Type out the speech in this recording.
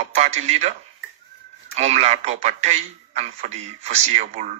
Party leader, moom laa toppa tey and for the foreseeable.